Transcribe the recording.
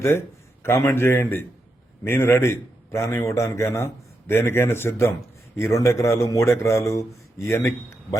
Comment చేయండి. నేను ready, ప్రాణం ఇవ్వడానికైనా దేనికైనా సిద్ధం. ఈ 2 ఎకరాలు 3 ఎకరాలు ఇవన్నీ.